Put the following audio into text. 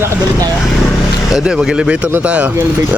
Lakad ulit tayo. Hindi, mag-elevator na tayo. Mag-elevator.